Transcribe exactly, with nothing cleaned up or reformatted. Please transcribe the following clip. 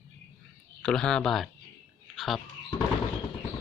ตัวละห้าบาท ครับ